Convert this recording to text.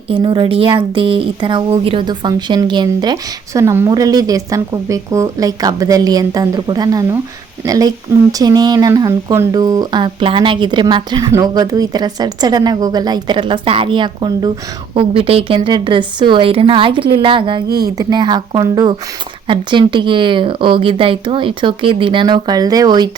ಏನು ರೆಡಿ ಆಗದೆ ಈ ಥರ ಹೋಗಿರೋದು ಫಂಕ್ಷನ್ಗೆ ಅಂದರೆ. ಸೊ ನಮ್ಮೂರಲ್ಲಿ ದೇವಸ್ಥಾನಕ್ಕೆ ಹೋಗಬೇಕು ಲೈಕ್ ಹಬ್ಬದಲ್ಲಿ ಅಂತ ಅಂದರೂ ಕೂಡ ನಾನು ಲೈಕ್ ಮುಂಚೆನೇ ನಾನು ಅಂದ್ಕೊಂಡು ಪ್ಲ್ಯಾನ್ ಆಗಿದ್ದರೆ ಮಾತ್ರ ನಾನು ಹೋಗೋದು. ಈ ಥರ ಸಡನ್ನಾಗಿ ಹೋಗಲ್ಲ. ಈ ಥರ ಎಲ್ಲ ಸ್ಯಾರಿ ಹಾಕ್ಕೊಂಡು ಹೋಗ್ಬಿಟ್ಟೆ, ಏಕೆಂದರೆ ಡ್ರೆಸ್ಸು ಐರನ್ ಆಗಿರಲಿಲ್ಲ. ಹಾಗಾಗಿ ಇದನ್ನೇ ಹಾಕ್ಕೊಂಡು ಅರ್ಜೆಂಟಿಗೆ ಹೋಗಿದ್ದಾಯಿತು. It's okay, ದಿನನೂ ಕಳೆದೇ ಹೋಯ್ತು.